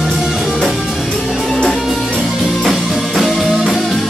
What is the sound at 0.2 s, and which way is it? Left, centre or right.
Music, centre.